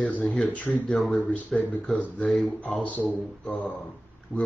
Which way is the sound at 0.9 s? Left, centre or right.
Centre.